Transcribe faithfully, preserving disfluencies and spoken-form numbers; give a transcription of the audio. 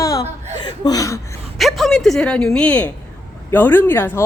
와, 페퍼민트 제라늄이 여름이라서.